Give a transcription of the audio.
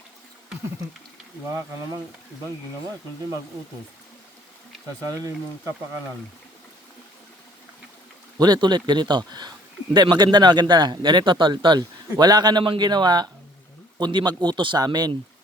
Wala ka namang ibang ginawa kundi mag-utos sa sarili mong kapakanan. Ulit, ulit, ganito. Hindi, maganda na, maganda na. Ganito, tol, tol. Wala ka namang ginawa kundi mag-utos sa amin.